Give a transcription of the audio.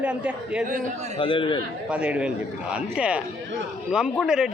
అంతే ఏది? 17,000. 17,000 చెప్పినావు అంతే. నువ్వు అమ్ముకునే రేట్.